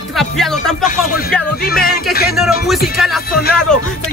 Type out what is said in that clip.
Trapeado, tampoco golpeado. Dime en qué género musical has sonado.